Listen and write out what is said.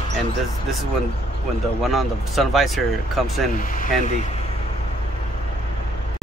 And this is when the one on the sun visor comes in handy.